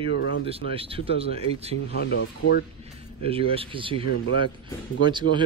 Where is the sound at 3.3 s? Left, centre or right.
Centre.